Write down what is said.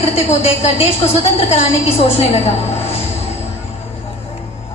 कृत्य को देखकर देश को स्वतंत्र कराने की सोचने लगा।